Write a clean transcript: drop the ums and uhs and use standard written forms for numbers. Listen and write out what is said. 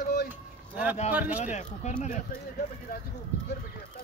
دا کوکر نه دی.